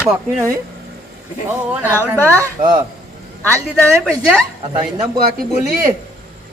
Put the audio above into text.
બાકી નહીં. રાહુલબા. હા. હાલ દીધા નહીં પૈસા? આ તાઈ બાકી બોલી.